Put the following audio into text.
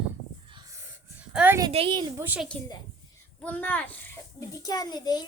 Öyle değil, bu şekilde. Bunlar dikenli değil.